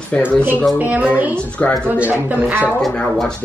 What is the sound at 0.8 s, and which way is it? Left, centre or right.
Speech, centre.